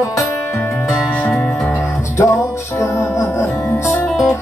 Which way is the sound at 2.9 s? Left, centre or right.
Left.